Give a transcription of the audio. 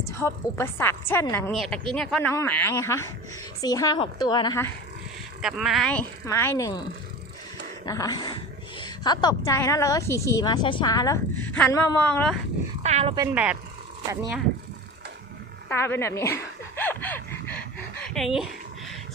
พบอุปสรรคเช่นหนังเนี่ยตะกี้เนี่ยก็น้องหมาไงคะสี่ห้าหกตัวนะคะ กับไม้ไม้หนึ่ง นะคะ เขาตกใจนะเราก็ขี่ขี่มาช้าๆแล้ว หันมามองแล้ว ตาเราเป็นแบบเนี้ย ตาเป็นแบบนี้ อย่างนี้